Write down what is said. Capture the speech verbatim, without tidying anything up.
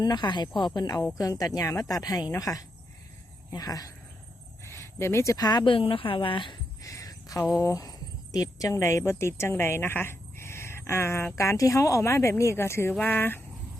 เนาะค่ะให้พ่อเพิ่นเอาเครื่องตัดหญ้ามาตัดให้เนาะค่ะ เนี่ยค่ะ เดี๋ยวแม่จะพาเบิ่งเนาะค่ะว่า เขาติดจังใดบ่ติดจังใดนะคะ อ่าการที่เขาออกมาแบบนี้ก็ถือว่า